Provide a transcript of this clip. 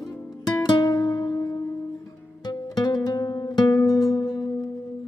(no speech)